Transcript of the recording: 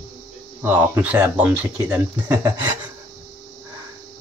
Oh, I can say a bomb ticket then.